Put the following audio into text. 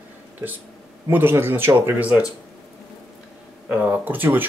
То есть мы должны для начала привязать крутилочку.